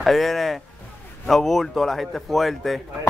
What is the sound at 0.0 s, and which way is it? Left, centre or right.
Speech, centre.